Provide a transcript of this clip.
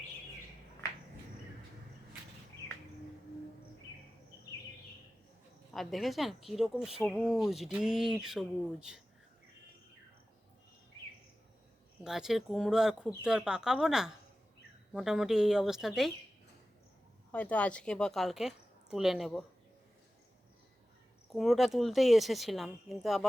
আর দেখেছেন কীরকম সবুজ, ডিপ সবুজ। গাছের কুমড়ো আর খুব তো আর পাকাবো না, মোটামুটি এই অবস্থাতেই হয়তো আজকে বা কালকে তুলে নেব। কুমড়োটা তুলতেই এসেছিলাম, কিন্তু আবার।